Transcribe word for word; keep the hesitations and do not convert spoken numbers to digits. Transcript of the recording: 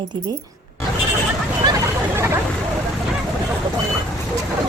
ಇದ್ದೀವಿ.